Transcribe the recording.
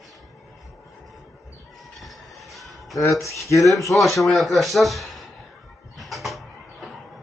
Evet, gelelim son aşamaya arkadaşlar.